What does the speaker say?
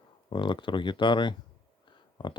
У електрогітари, а